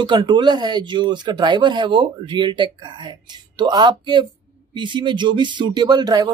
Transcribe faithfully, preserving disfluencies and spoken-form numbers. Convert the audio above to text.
Controller है, जो इसका ड्राइवर है वो रियलटेक का है। तो आपके पीसी में जो भी सूटेबल ड्राइवर।